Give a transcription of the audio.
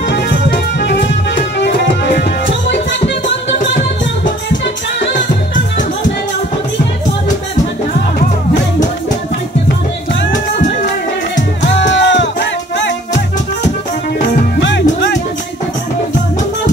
সময় থাকতে বন্ধ করো যৌবনের টাকা, তা না হলে অল্প দিনে পড়বে ভাটা। হ্যাং হইয়া যাইতে পারে গরম হইলে, হ্যাং হইয়া যাইতে পারে গরম।